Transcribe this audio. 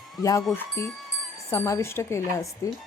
या गोष्टी समाविष्ट केल्या असतील.